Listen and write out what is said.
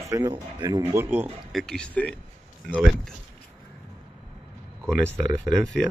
Freno en un Volvo XC90. Con esta referencia.